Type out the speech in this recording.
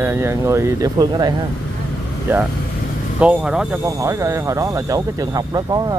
Người địa phương ở đây ha. Dạ. Cô hồi đó cho con hỏi coi, hồi đó là chỗ cái trường học đó có.